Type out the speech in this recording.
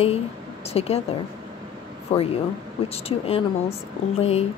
Together for you? Which two animals lay